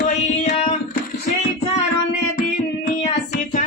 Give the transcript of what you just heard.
লইয়া, সেই কারণে দিন নিয়াছি।